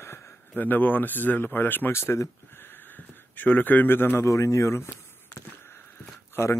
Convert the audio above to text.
Ben de bu anı sizlerle paylaşmak istedim. Şöyle köyün meydana doğru iniyorum. Karın.